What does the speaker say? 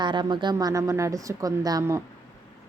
మనము నడుచుకుందాము.